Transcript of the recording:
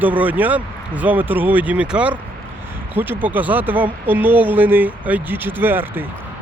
Доброго дня! З вами торговий дім Ікар. Хочу показати вам оновлений ID4.